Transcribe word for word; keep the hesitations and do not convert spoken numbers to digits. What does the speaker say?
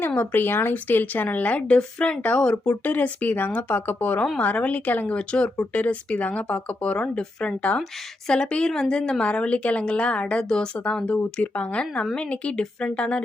நம்ம Priya life style சேனலில் டிஃப்ரெண்ட்டாக ஒரு புட்டு ரெசிபி தாங்க பார்க்க போகிறோம். மரவள்ளி கிழங்கு வச்சு ஒரு புட்டு ரெசிபி தாங்க பார்க்க போகிறோம் டிஃப்ரெண்ட்டாக. சில பேர் வந்து இந்த மரவள்ளி கிழங்குல அடை தோசை தான் வந்து ஊற்றிருப்பாங்க. நம்ம இன்றைக்கி டிஃப்ரெண்ட்டான